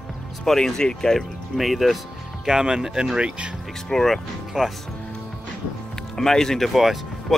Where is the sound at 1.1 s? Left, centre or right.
Centre.